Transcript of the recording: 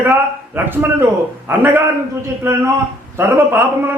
లక్ష్మణుడు అన్నగారిని చూచిట్లను సర్వ పాపములను.